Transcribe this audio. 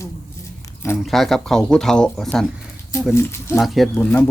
อันค่ากับข้าวผู้เฒ่าว่าซั่นเพิ่นมาเฮ็ดบุญนำ